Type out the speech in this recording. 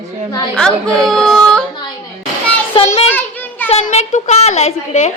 अंकू, सन्मेक, सन्मेक, तू का आलायस इकडे?